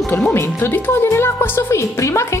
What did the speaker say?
Il momento di togliere l'acqua a Sofì prima che